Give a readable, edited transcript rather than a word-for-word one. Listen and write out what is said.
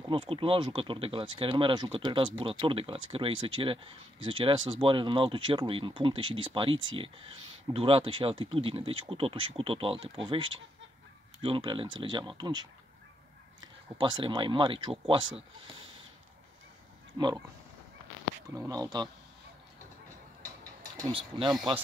Cunoscut un alt jucător de Galați, care nu mai era jucător, era zburător de Galați, căruia îi se cerea să zboare în înaltul cerului, în puncte și dispariție, durată și altitudine, deci cu totul și cu totul alte povești. Eu nu prea le înțelegeam atunci. O pasăre mai mare, ciocoasă, mă rog, până una alta, cum spuneam, pasăre.